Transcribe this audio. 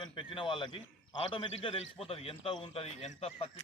పెట్టిన వాళ్ళకి ఆటోమేటిక్గా తెలిసిపోతుంది ఎంత ఉంటుంది, ఎంత పత్తి.